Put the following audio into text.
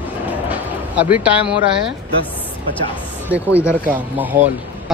अभी टाइम हो रहा है 10:50। देखो इधर का माहौल।